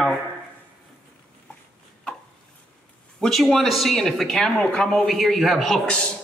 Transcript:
What you want to see, and if the camera will come over here, you have hooks.